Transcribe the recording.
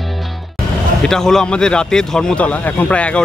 এটা হলো আমাদের রাতে ধর্মতলা। এখন প্রায় 11টা।